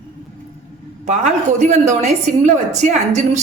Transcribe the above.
பால் கொதி வந்தோடனே சிம்மில் வச்சு 5 நிமிஷம்.